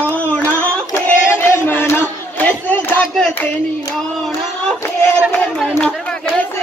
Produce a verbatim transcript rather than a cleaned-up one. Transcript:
आना फेर मना इस जग ते नहीं आना फेर मना।